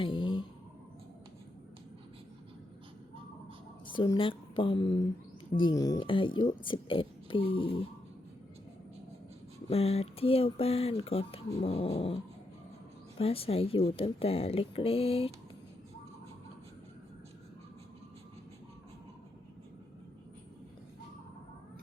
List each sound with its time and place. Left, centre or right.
0.0 s a sound: centre
3.9 s speech: centre
9.6 s speech: centre